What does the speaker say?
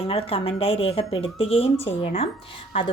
കമൻറ്റായി രേഖപ്പെടുത്തുകയും ചെയ്യണം.